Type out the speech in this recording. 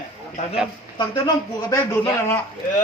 ตั้งแต่น้องกูกับแบงค์ดุนนั่นแหละเนาะ